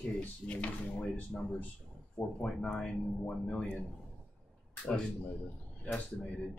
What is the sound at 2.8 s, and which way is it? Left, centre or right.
Speech, centre.